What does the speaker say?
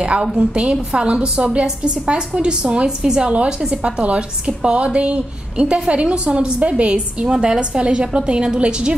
Há algum tempo falando sobre as principais condições fisiológicas e patológicas que podem interferir no sono dos bebês, e uma delas foi a alergia à proteína do leite de